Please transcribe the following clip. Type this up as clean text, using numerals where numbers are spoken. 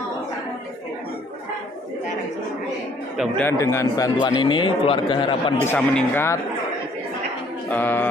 Mudah-mudahan dengan bantuan ini keluarga Harapan bisa meningkat.